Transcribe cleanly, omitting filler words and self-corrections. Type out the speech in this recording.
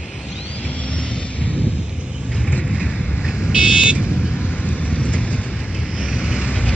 (no speech)